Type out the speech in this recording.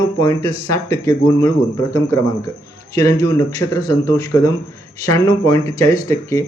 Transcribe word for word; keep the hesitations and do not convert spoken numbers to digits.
Point साठ टक्के गुण मिळवून प्रथम क्रमांक. चिरंजीव नक्षत्र संतोष कदम शहाण्णव पॉईंट चाळीस टक्के.